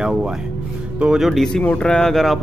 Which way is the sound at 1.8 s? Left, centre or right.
Centre.